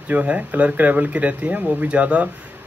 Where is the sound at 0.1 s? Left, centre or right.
Right.